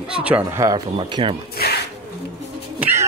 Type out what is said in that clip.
She trying to hide from my camera.